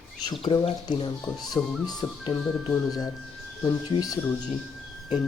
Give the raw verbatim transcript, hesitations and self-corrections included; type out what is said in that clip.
शुक्रवार दिनांक सव्वीस सप्टेंबर दोन हजार पंचवीस रोजी एन.